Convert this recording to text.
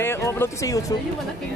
Upload ko sa YouTube.